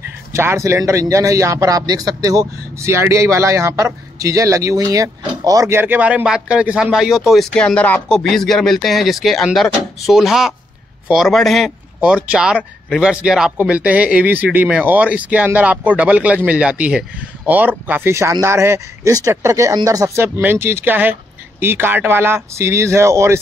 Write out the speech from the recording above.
4 cylinder engine है, यहाँ पर आप देख सकते हो CRDI वाला यहाँ पर चीज़ें लगी हुई हैं। और गियर के बारे में बात करें किसान भाइयों तो इसके अंदर आपको 20 गियर मिलते हैं, जिसके अंदर 16 फॉरवर्ड हैं और 4 रिवर्स गियर आपको मिलते हैं ABCD में। और इसके अंदर आपको डबल क्लच मिल जाती है और काफ़ी शानदार है। इस ट्रैक्टर के अंदर सबसे मेन चीज़ क्या है, ई कार्ट वाला सीरीज़ है और।